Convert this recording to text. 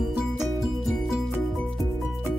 (no speech)